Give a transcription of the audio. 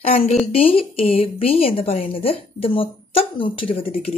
Angle DAB എന്ന് പറയുന്നത് ഇത് മൊത്തം 120 ഡിഗ്രി.